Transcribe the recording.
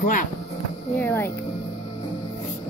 Crap. You're like.